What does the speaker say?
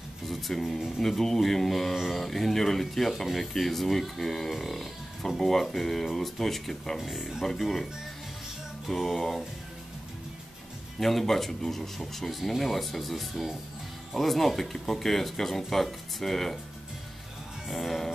З цим недолугим генералітетом, який звик фарбувати листочки там і бордюри, то я не бачу дуже, щоб щось змінилося в ЗСУ. Але знов таки, поки, скажімо так, це.